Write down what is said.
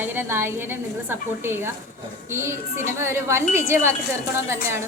നായികനെ നിങ്ങൾ സപ്പോർട്ട് ചെയ്യുക. ഈ സിനിമ ഒരു വൻ വിജയമാക്കി തീർക്കണമെന്ന് തന്നെയാണ്.